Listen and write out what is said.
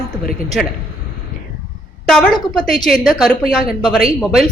வருகின்றனர். தவளக்குப்பத்தைச் சேர்ந்த கருப்பையா என்பவரை மொபைல்